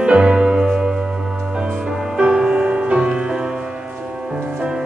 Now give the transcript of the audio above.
(no speech)